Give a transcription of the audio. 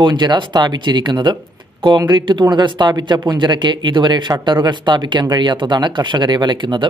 പൂഞ്ചിറ സ്ഥാപിച്ചിരിക്കുന്നത്. കോൺക്രീറ്റ് തൂണുകൾ സ്ഥാപിച്ച പൂഞ്ചിറയ്ക്ക് ഇതുവരെ ഷട്ടറുകൾ സ്ഥാപിക്കാൻ കഴിയാത്തതാണ് കർഷകരെ വലയ്ക്കുന്നത്.